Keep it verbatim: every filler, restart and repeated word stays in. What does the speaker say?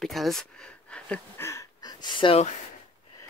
Because. So.